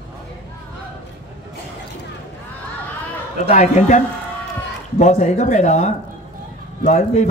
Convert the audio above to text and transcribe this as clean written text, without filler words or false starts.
Trọng tài khiển trách võ sĩ góc đài đỏ lỗi vi.